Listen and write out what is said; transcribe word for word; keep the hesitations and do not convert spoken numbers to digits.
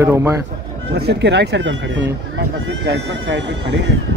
रोमा है। मस्जिद के राइट साइड पे हम खड़े हैं। मस्जिद के राइट साइड पे खड़े हैं।